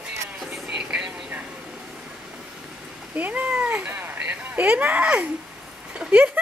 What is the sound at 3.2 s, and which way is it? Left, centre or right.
Speech, centre.